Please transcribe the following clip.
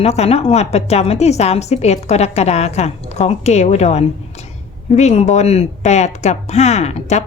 เนาะค่ะเนาะงวดประจำวันที่ 31 กรกฎาคมค่ะ ของเกอุดร วิ่งบน 8 กับ 5 จับ